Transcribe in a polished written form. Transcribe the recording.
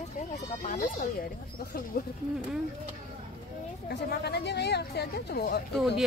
Dia nggak suka panas kali ya, dia nggak suka keluar. Kasih makan aja nggak ya? Kasih aja coba. Tuh dia.